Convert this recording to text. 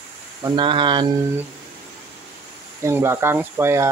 Menahan yang belakang supaya